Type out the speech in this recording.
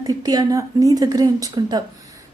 తిట్టి అయినా నీ దగ్గరే ఉంచుకుంటావు.